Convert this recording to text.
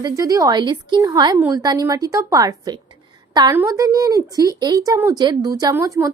যদি oily skin হয় মুলতানি মাটি তো পারফেক্ট। তার মধ্যে নিয়ে নিচ্ছি এই চামচের 2 চামচ মতো।